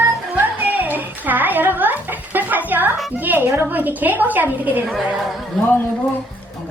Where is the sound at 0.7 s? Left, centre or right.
Right.